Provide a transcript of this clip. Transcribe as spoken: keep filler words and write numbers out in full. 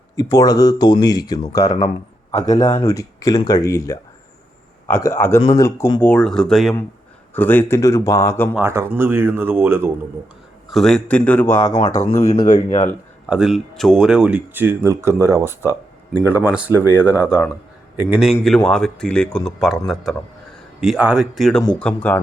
ഇപ്പോൾ അത് തോന്നിയിരിക്കുന്നു. കാരണം അകലാൻ ഒരിക്കലും കഴിയില്ല. അക അകന്നു നിൽക്കുമ്പോൾ ഹൃദയം ഹൃദയത്തിൻ്റെ ഒരു ഭാഗം അടർന്നു വീഴുന്നത് പോലെ തോന്നുന്നു. ഹൃദയത്തിൻ്റെ ഒരു ഭാഗം അടർന്നു വീണ് കഴിഞ്ഞാൽ അതിൽ ചോര ഒലിച്ച് നിൽക്കുന്നൊരവസ്ഥ. നിങ്ങളുടെ മനസ്സിലെ വേദന അതാണ്. എങ്ങനെയെങ്കിലും ആ വ്യക്തിയിലേക്കൊന്ന് പറന്നെത്തണം, ഈ ആ വ്യക്തിയുടെ മുഖം കാണണം.